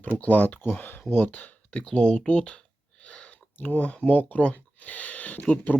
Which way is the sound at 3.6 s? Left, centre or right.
Left.